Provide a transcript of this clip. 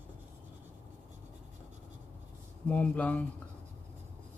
Mont Blanc.